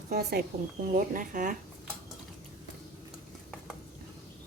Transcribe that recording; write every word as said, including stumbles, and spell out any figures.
ก็ใส่ผงปรุงรสนะคะ